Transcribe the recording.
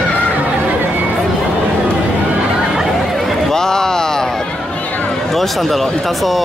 わあ、どうしたんだろう、痛そう。